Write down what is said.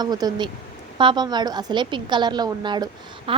నవ్వుతుంది. పాపం వాడు అసలే పింక్ కలర్లో ఉన్నాడు.